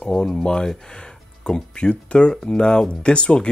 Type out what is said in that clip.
on my computer. Now this will give